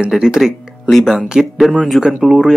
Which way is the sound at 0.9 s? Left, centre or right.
Centre.